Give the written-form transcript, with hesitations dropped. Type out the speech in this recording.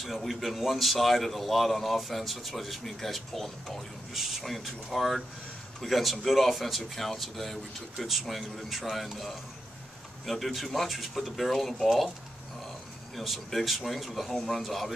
We've been one-sided a lot on offense. That's what I just mean guys pulling the ball, just swinging too hard. We got some good offensive counts today. We took good swings. We didn't try and do too much. We just put the barrel in the ball. Some big swings with the home runs, obviously.